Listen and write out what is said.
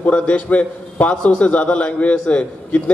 पूरा देश में 500 से ज़्यादा लैंग्वेजेस है, कितने।